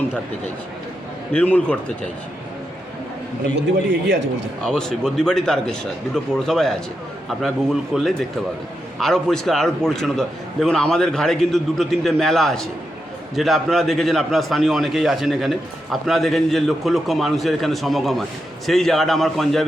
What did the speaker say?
থাকতে চাইছি, নির্মূল করতে চাইছি। মানে বৈদ্যবাটি এগিয়ে আছে বলছেন? অবশ্যই বৈদ্যবাটি, তারকেশ্বর দুটো পৌরসভায় আছে, আপনারা গুগল করলেই দেখতে পাবেন। আরও পরিষ্কার, আরও পরিচ্ছন্নতা। দেখুন, আমাদের ঘাড়ে কিন্তু দুটো তিনটে মেলা আছে, যেটা আপনারা দেখেছেন, আপনারা স্থানীয় অনেকেই আছেন এখানে, আপনারা দেখেছেন যে লক্ষ লক্ষ মানুষের এখানে সমাগম হয়। সেই জায়গাটা আমার।